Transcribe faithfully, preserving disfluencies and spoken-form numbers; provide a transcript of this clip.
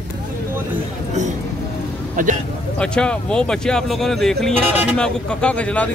अच्छा अच्छा वो बच्चे आप लोगों ने देख लिए हैं। अभी मैं आपको कक्का कजला।